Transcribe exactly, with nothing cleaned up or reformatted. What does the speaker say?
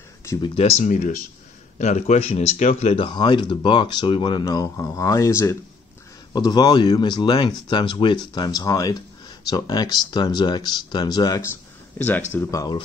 cubic decimeters. And now the question is, calculate the height of the box, so we want to know how high is it. Well, the volume is length times width times height, so x times x times x is x to the power of